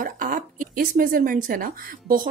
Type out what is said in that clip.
और आप इस मेजरमेंट से ना बहुत।